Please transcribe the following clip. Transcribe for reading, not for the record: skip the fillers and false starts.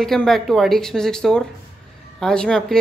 Welcome back to RDX music store. आज मैं आपके लिए